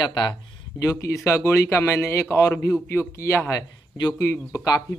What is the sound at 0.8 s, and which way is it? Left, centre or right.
A man's voice, left.